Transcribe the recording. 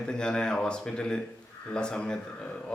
ഞാൻ ഹോസ്പിറ്റലിൽ ഉള്ള സമയത്ത്.